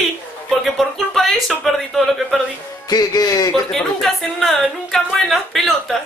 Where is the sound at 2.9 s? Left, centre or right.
Left.